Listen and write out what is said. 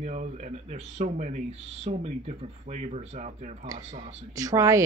And there's so many different flavors out there of hot sauce. And heat Try